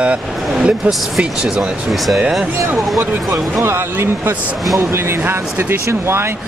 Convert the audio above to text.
Olympus features on it, shall we say, yeah? Yeah, well, what do we call it? We call it Olympus Moblin Enhanced Edition. Why?